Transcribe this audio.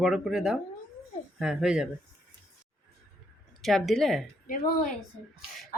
বড় করে দাও, হ্যাঁ হয়ে যাবে। চাপ দিলে দেবো হয়েছে।